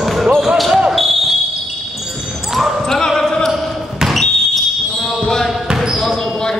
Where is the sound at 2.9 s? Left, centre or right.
Centre.